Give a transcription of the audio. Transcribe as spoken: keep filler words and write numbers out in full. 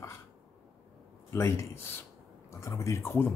Ladies. I don't know whether you'd call them.